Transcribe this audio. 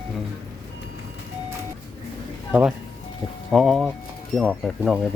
ไปไป อ๋อที่ออกไปพี่น้องเอ้ย.